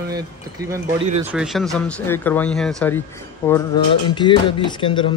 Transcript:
तकरीबन body restoration हमसे करवाई हैं सारी, और इंटीरियर अभी इसके अंदर हम।